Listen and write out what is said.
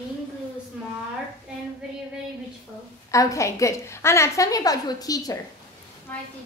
Smart and very, very beautiful. Okay, good. Anna, tell me about your teacher. My